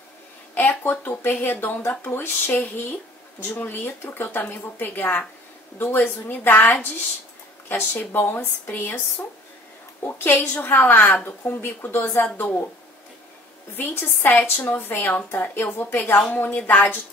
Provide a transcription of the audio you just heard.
Ecotuper Redonda Plus Cherry, de 1 litro, que eu também vou pegar duas unidades, que achei bom esse preço. O queijo ralado com bico dosador, R$ 27,90, eu vou pegar uma unidade.